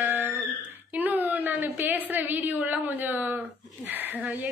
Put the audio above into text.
இன்னும் நான் பேசுகிற வீடியோலாம் கொஞ்சம்.